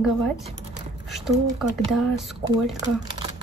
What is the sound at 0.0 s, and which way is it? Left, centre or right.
Speech, centre.